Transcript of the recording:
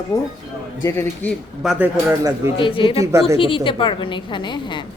যেটা কি বাধাই করার লাগবে, এই যে এটা পুঁতি বাধাই করতে পুঁথি দিতে হবে। পারবেন এখানে, হ্যাঁ।